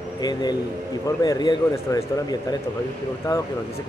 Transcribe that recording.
En el informe de riesgo, nuestro gestor ambiental, Héctor Fabio Hurtado, que nos dice que